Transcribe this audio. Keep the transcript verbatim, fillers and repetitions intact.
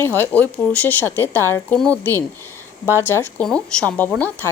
হয় ওই পুরুষের সাথে তার কোনো দিন বাজার কোনো সম্ভাবনা থাকে।